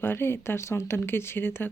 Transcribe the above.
পারে তার সন্তানকে ছেড়ে থাকা?